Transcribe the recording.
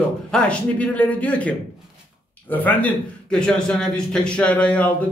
Yok. Ha şimdi birileri diyor ki efendim geçen sene biz Teixeira'yı aldık.